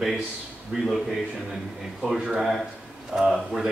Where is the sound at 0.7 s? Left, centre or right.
Centre.